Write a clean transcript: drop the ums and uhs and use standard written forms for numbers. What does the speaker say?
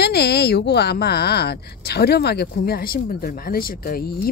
작년에 요거 아마 저렴하게 구매하신 분들 많으실 거예요.